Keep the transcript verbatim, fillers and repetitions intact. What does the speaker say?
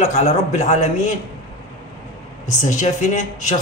على رب العالمين. بس أنا شايف هنا شخص.